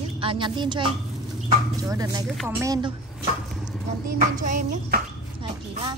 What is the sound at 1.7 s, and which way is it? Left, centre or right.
A woman's voice, centre.